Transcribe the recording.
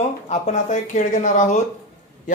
आपण आता एक खेळ घेणार आहोत.